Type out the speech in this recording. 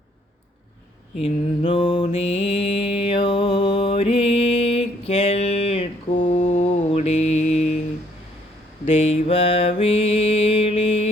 ഇന്നു നീയൊരിക്കൽ കൂടി ദൈവവിളി.